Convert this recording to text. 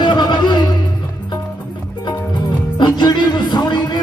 بابا جی اجڑی وساؤنی۔